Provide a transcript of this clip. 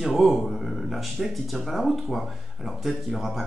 Oh, l'architecte, il tient pas la route, quoi. Alors peut-être qu'il n'aura pas